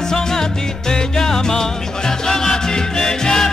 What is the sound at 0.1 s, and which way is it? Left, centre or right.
Music, left.